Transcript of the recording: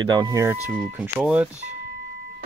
Down here to control it.